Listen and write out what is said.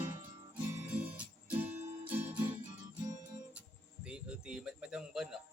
ตีคือตีไม่ต้องเบิ้ลหรอก